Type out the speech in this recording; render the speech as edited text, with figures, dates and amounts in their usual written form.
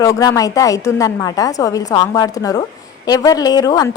Programme అయితే అవుతుందన్నమాట. So వీళ్ళు సాంగ్ పాడుతున్నారు, ఎవరు లేరు అంత.